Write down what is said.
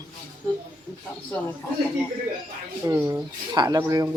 ต้องส่วนมันขาดกันเนาะ เออ ขาดแล้วบ่ได้ลง